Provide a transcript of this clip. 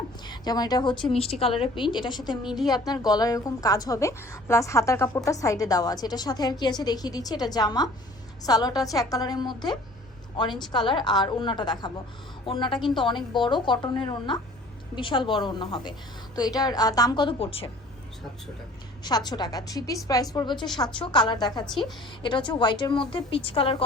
যেমন এটা হচ্ছে মিষ্টি কালারের প্রিন্ট, এটার সাথে মিলিয়ে আপনার গলার এরকম কাজ হবে, প্লাস হাতার কাপড়টা সাইডে দেওয়া আছে। এটার সাথে আর কি আছে দেখিয়ে দিচ্ছি। এটা জামা, সালোয়ারটা আছে এক কালারের মধ্যে, অরেঞ্জ কালার। আর ওড়নাটা দেখাবো। ওড়নাটা কিন্তু অনেক বড়, কটনের ওড়না, বিশাল বড় ওড়না হবে। তো এটার দাম কত পড়ছে? 700 টাকা। 700 টাকা। Three piece price পড়বে হচ্ছে 700। কালার দেখাচ্ছি, এটা হচ্ছে হোয়াইটের মধ্যে পিচ কালার।